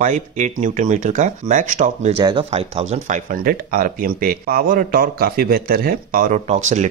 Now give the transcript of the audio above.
Newton metre का max torque मिल जाएगा 5500 RPM पे। पावर और टॉर्क काफी बेहतर है। पावर और टॉर्क से।